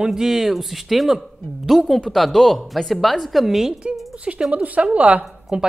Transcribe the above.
Onde o sistema do computador vai ser basicamente o sistema do celular, com